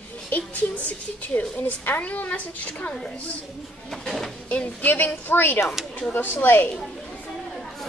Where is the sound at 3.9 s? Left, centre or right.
Centre.